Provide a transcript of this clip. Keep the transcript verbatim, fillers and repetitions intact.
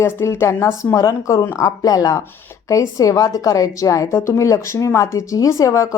असतील त्यांना स्मरण करून आपल्याला काही सेवा करायची आहे. तर तुम्ही लक्ष्मी मातेचीही सेवा.